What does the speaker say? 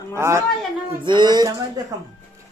আর যে। দেখাম।